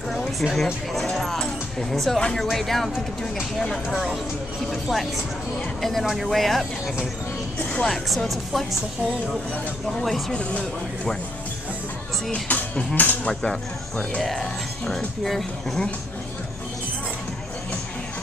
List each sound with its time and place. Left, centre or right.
0.4 s speech: centre
0.9 s music: centre
1.9 s speech: centre
3.9 s speech: centre
7.8 s speech: centre
10.3 s speech: centre
12.3 s cutlery: left
13.5 s speech: centre
15.2 s speech: centre